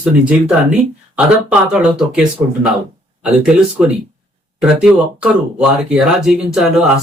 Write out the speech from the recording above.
నీ జీవితాన్ని అధపాతాళంలో తొక్కేసుకుంటున్నావు. అది తెలుసుకుని ప్రతి ఒక్కరూ వారికి ఎలా జీవించాలో ఆ